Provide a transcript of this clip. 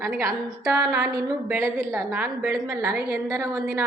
ನನಗೆ ಅಂಥ ನಾನಿನ್ನೂ ಬೆಳೆದಿಲ್ಲ. ನಾನು ಬೆಳೆದ್ಮೇಲೆ ನನಗೆ ಎಂದಾರ ಒಂದಿನ.